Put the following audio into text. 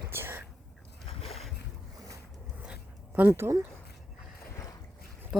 Понтон.